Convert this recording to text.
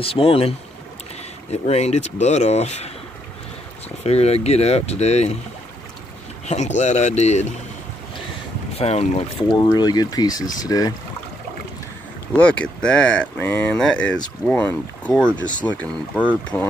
This morning, it rained its butt off. So I figured I'd get out today, and I'm glad I did. Found like 4 really good pieces today. Look at that, man. That is one gorgeous looking bird point.